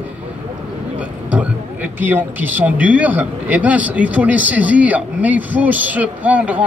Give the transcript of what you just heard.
qui sont durs, eh ben, il faut les saisir, mais il faut se prendre en